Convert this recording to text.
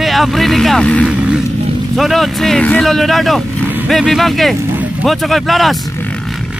Abrinica. Sunod si Chilo Leonardo, Baby Monkey, Botchokoy Planas.